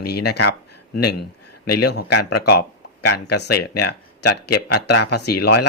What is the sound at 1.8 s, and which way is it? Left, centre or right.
Speech, left.